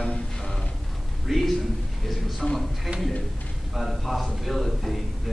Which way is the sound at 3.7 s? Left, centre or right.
Centre.